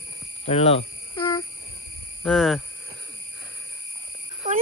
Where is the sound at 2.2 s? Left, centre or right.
Centre.